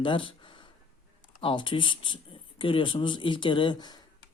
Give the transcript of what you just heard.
Alt üst. Görüyorsunuz, ilk yarı.